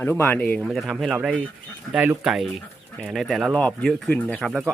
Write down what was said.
อนุบาลเองมันจะทำให้เราได้ลูกไก่ ในแต่ละรอบเยอะขึ้นนะครับ แล้วก็